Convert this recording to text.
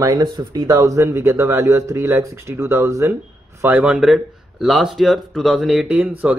Minus 50,000, we get the value as 3,62,500. Last year 2018, so